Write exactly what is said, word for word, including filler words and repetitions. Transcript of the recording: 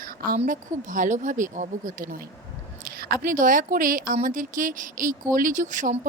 আমরা খুব ভালোভাবে অবগত নই। আপনি দয়া করে আমাদেরকে এই কলিযুগ সম্পর্কে।